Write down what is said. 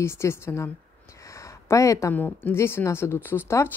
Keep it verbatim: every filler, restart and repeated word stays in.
Естественно. Поэтому здесь у нас идут суставчики.